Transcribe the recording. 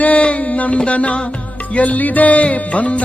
ನಂದನ, ಎಲ್ಲಿದೆ ಬಂದ.